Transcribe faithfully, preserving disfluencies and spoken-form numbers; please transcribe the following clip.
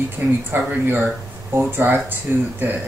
You can recover your old drive to the